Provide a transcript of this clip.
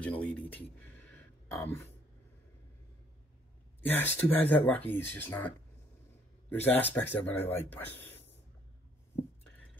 EDT. Yeah, it's too bad that Lucky is just not. There's aspects of it I like, but.